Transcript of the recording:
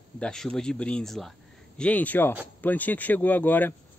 Da chuva de brindes lá. Gente, ó, plantinha que chegou agora.